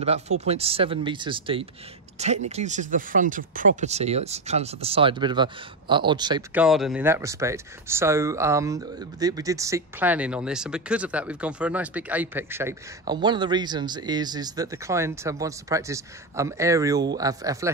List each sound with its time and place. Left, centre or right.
0.5 s speech: right
6.6 s speech: centre